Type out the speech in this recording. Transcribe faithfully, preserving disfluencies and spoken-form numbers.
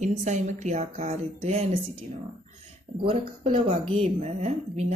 එන්සයිම ක්‍රියාකාරීත්වය ඇන සිටිනවා. ගොරකවල වගේම.